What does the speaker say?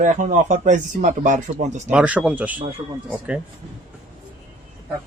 এখন offer price দিচ্ছি মাত্র 1250 টাকা। 1250। 1250। ওকে।